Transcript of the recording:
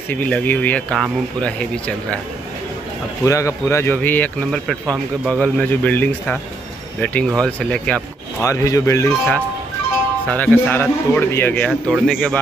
भी लगी हुई है, काम वाम पूरा हेवी चल रहा है। अब पूरा का पूरा जो भी एक नंबर प्लेटफॉर्म के बगल में जो बिल्डिंग्स था, वेटिंग हॉल से लेके आप और भी जो बिल्डिंग्स था, सारा का सारा तोड़ दिया गया है। तोड़ने के बाद।